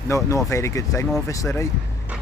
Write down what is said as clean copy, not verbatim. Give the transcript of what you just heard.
Not a very good thing, obviously, right?